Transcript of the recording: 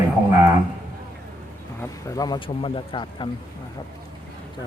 ห้องน้ำ นะครับแต่เรามาชมบรรยากาศกันนะครับ